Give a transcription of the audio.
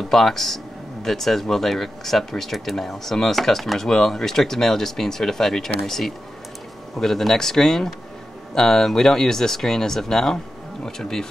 Box that says will they accept restricted mail. So most customers will. Restricted mail just being certified return receipt. We'll go to the next screen. We don't use this screen as of now, which would be